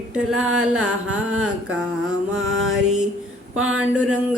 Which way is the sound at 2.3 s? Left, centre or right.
Right.